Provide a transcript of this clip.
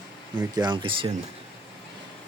North Yankees yan.